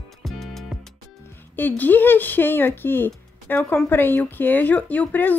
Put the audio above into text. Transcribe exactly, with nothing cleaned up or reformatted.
E de recheio aqui, eu comprei o queijo e o presunto.